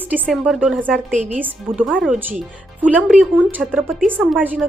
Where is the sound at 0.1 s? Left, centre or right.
Centre.